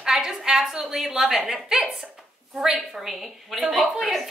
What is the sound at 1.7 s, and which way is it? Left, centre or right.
A woman's voice, centre.